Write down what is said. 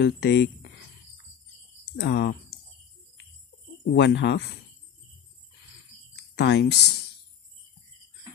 Take 1/2 times.